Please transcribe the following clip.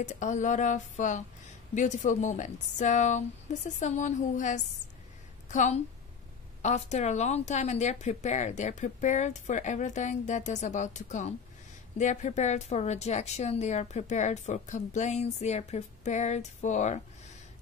A lot of beautiful moments. So this is someone who has come after a long time and they're prepared. They're prepared for everything that is about to come. They are prepared for rejection. They are prepared for complaints. They are prepared for